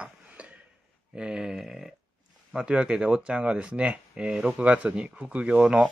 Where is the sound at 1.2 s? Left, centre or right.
Centre.